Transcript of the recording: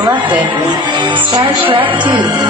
Selected. Star Trek 2.